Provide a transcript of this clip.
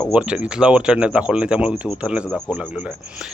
इथला वर चढण्याचा दाखवला नाही, त्यामुळे इथे उतरण्याचा दाखवू लागलेलो आहे.